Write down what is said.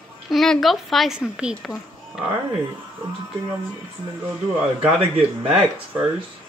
No, go fight some people. Alright. What do you think I'm gonna go do? I gotta get max first.